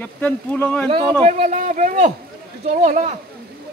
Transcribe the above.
Captain pu langa en to lo. Langa, langa, langa.